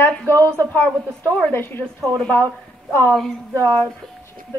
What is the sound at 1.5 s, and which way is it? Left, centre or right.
Speech, left.